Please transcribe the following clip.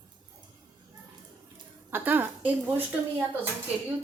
आता एक गोष्ट मी यात अजून केली होती.